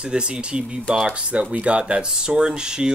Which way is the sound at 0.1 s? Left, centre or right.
Centre.